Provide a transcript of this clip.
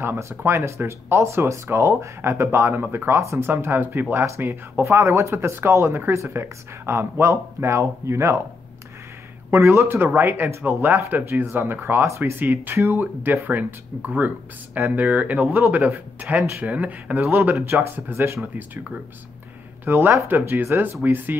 Thomas Aquinas, there's also a skull at the bottom of the cross, and sometimes people ask me, well, Father, what's with the skull and the crucifix? Well, now you know. When we look to the right and to the left of Jesus on the cross, we see two different groups, and they're in a little bit of tension, and there's a little bit of juxtaposition with these two groups. To the left of Jesus, we see